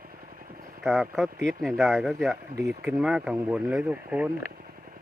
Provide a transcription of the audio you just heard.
ถ้าเขาติดเนี่ยได้เขาจะดีดขึ้นมาข้างบนเลยทุกคน